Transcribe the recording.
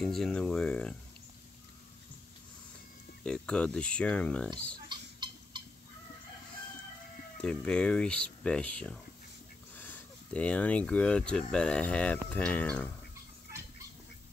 In the world. They're called the Shurmas. They're very special. They only grow to about a half pound.